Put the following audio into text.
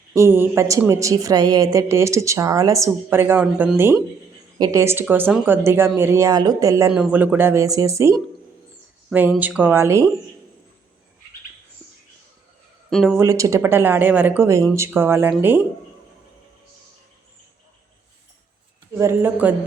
ఈ పచ్చిమిర్చి ఫ్రై అయితే టేస్ట్ చాలా సూపర్గా ఉంటుంది. ఈ టేస్ట్ కోసం కొద్దిగా మిరియాలు, తెల్ల నువ్వులు కూడా వేసేసి వేయించుకోవాలి. నువ్వులు చిటపటలాడే వరకు వేయించుకోవాలండి. చివరిలో.